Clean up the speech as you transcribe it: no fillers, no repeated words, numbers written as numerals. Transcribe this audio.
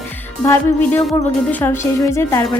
ভাবি ভিডিও করবো, কিন্তু সব শেষ হয়ে যায়, তারপরে।